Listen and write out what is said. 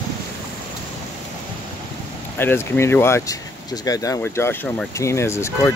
It is Community Watch. Just got done with Joshua Martinez's court.